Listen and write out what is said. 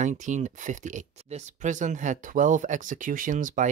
1958. This prison had 12 executions by